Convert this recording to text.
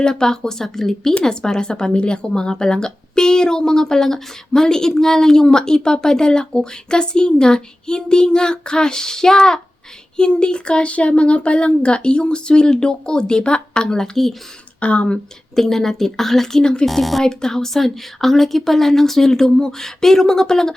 Pa ako sa Pilipinas para sa pamilya ko, mga palangga. Pero mga palangga, maliit nga lang yung maipapadala ko kasi nga hindi nga kasya. Hindi kasya, mga palangga, yung sweldo ko, 'di ba? Ang laki. Tingnan natin, ang laki ng 55,000. Ang laki pala ng sweldo mo. Pero mga palangga,